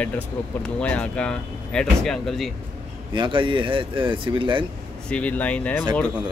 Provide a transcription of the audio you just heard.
Address proper दूंगा यहाँ का। एड्रेस क्या अंकल जी? यहाँ का ये है civil line. Civil line है,